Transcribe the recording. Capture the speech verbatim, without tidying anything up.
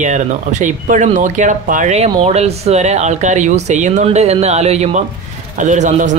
ആയിരുന്നു. പക്ഷേ ഇപ്പോഴും നോക്കിയാൽ പഴയ മോഡൽസ് വരെ ആൾക്കാർ യൂസ് ചെയ്യുന്നുണ്ട് എന്ന് ആലോചിക്കുമ്പം അതൊരു സന്തോഷം.